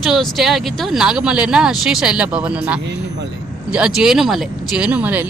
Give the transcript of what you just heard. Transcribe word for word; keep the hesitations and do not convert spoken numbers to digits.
Stay ಆಗಿದ್ದು ನಾಗಮಲೆನ ಶ್ರೀಶೈಲ ಭವನನ? ಜ- ಜೇನುಮಲೆ ಜೇನುಮಲೆಯಲ್ಲಿ.